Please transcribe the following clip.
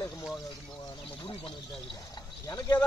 நம்ம முடிவு பண்ண வேண்டியதாக இருக்குது. எனக்கு.